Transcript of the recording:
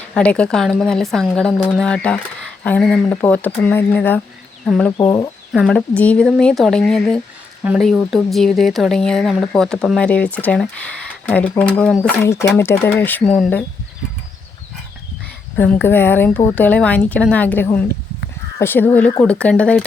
അവിടെയൊക്കെ കാണുമ്പോൾ നല്ല സങ്കടം തോന്നുക കേട്ടോ. അങ്ങനെ നമ്മുടെ പോത്തപ്പന്മാരിനിതാ നമ്മുടെ ജീവിതമേ തുടങ്ങിയത്, നമ്മുടെ യൂട്യൂബ് ജീവിതമേ തുടങ്ങിയത് നമ്മുടെ പോത്തപ്പന്മാരെ വെച്ചിട്ടാണ്. അവർ പോകുമ്പോൾ നമുക്ക് സഹിക്കാൻ പറ്റാത്ത വിഷമമുണ്ട്. അപ്പോൾ നമുക്ക് വേറെയും പോത്തുകളെ വാങ്ങിക്കണം എന്ന് ആഗ്രഹമുണ്ട്. പക്ഷെ ഇതുപോലെ കൊടുക്കേണ്ടതായിട്ട്.